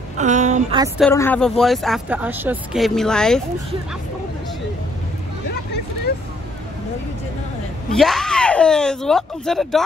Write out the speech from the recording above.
I still don't have a voice after Usher gave me life. Oh shit, I stole this shit. Did I pay for this? No, you did not. Yes! Welcome to the dark.